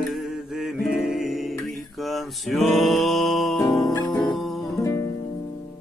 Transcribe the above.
De mi canción.